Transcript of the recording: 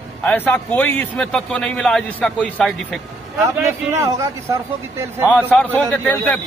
ऐसा कोई इसमें तत्व नहीं मिला है जिसका कोई साइड इफेक्ट। आपने सुना होगा कि सरसों के तेल से, हाँ, सरसों के तेल से।